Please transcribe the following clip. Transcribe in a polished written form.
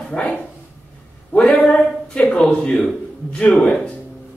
Right? Whatever tickles you, do it.